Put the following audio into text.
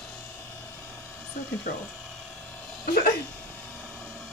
So controlled.